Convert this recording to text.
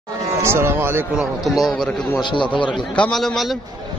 السلام عليكم ورحمة الله وبركاته. ما شاء الله تبارك الله. كم معلم؟